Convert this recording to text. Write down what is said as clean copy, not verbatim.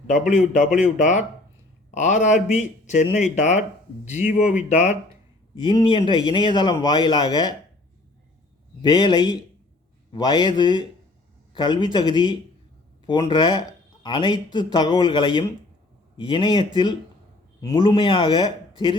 www.rrbchennai.gov.in என்ற இணையதளம் வாயிலாக வேலை, வயது, கல்வி தகுதி போன்ற அனைத்து தகவல்களையும் இணையத்தில் முழுமையாக.